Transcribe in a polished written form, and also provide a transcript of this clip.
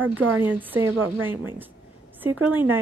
Our guardians say about Rainwings. Secretly,